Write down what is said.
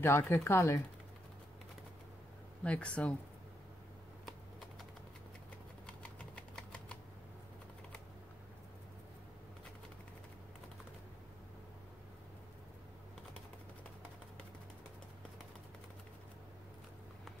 Darker color, like so.